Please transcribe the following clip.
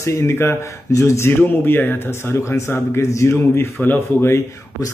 से इनका जो जीरो मूवी आया था शाहरुख खान साहब के, zero movie flop हो गई। उस।